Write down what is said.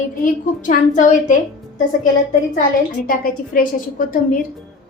ही खूप छान चव येते, तसं केलं तरी चालेल. आणि टाकायची फ्रेश अशी कोथिंबीर.